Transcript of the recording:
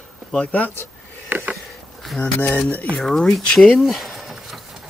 Like that. And then you reach in.